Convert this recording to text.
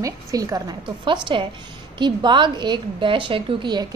Fill करना है। तो फर्स्ट है कि बाघ एक डैश है क्योंकि यह।